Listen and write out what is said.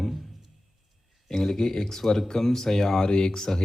எங்களுக்கு எக்ஸ் வர்க்கம் சய 6 எக்ஸ் ஆக.